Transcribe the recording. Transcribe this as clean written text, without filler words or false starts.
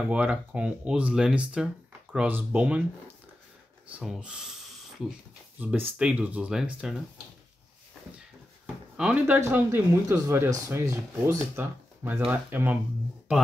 Agora com os Lannister, Crossbowmen. São os besteiros dos Lannister, né? A unidade não tem muitas variações de pose, tá? Mas ela é uma